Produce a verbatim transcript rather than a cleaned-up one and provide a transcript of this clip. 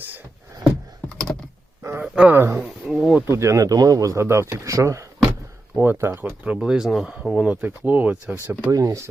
А, ну от тут я не думав, бо згадав тільки що. Отак от приблизно воно текло, оця вся пильність.